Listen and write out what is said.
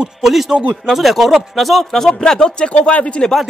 Police no good. Na so they corrupt. Na so bribe don take over everything about.